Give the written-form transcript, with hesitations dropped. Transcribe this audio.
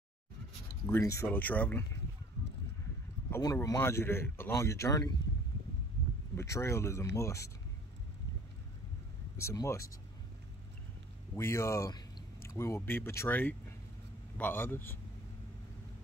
Greetings, fellow traveler. I want to remind you that along your journey, betrayal is a must. It's a must. We will be betrayed by others.